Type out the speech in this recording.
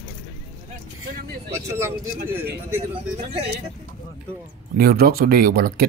Une u drugs u dei uba la kit.